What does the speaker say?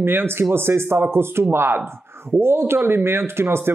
Alimentos que você estava acostumado. Outro alimento que nós temos